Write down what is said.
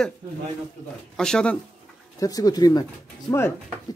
Aşağıdan tepsi götüreyim ben. İsmail.